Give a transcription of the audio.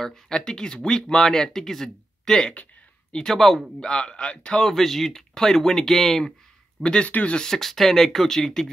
I think he's weak-minded. I think he's a dick. You talk about television, you play to win a game, but this dude's a 6'10" head coach, and he thinks